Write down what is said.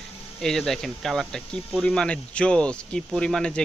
এই যে দেখেন কালারটা কি পরিমাণে জোস, কি পরিমাণে যে।